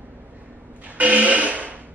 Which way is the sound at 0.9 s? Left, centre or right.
Right.